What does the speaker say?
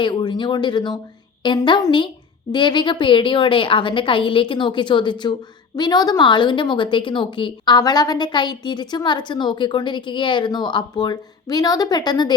ഉഴിഞ്ഞുകൊണ്ടിരുന്നു. എന്താ ഉണ്ണി? ദേവിക പേടിയോടെ അവന്റെ കയ്യിലേക്ക് നോക്കി ചോദിച്ചു. വിനോദ് മാളുവിന്റെ മുഖത്തേക്ക് നോക്കി. അവൾ അവന്റെ കൈ തിരിച്ചു മറിച്ചു നോക്കിക്കൊണ്ടിരിക്കുകയായിരുന്നു. അപ്പോൾ വിനോദ് പെട്ടെന്ന്.